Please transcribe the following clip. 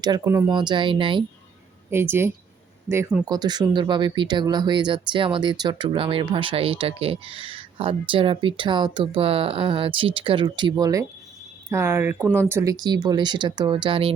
এটার কোনো মজাই নাই। এই যে দেখুন কত সুন্দরভাবে পিঠাগুলো হয়ে যাচ্ছে। আমাদের চট্টগ্রামের ভাষায় এটাকে হাতজারা পিঠা অথবা ছিটকা রুটি বলে। আর কোন অঞ্চলে কি বলে সেটা তো জানি।